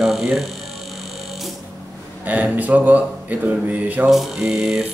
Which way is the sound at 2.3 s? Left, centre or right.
Centre.